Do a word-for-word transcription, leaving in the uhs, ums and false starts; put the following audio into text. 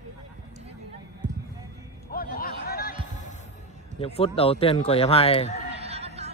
Những phút đầu tiên của hiệp hai.